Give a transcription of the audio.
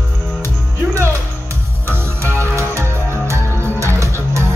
You know.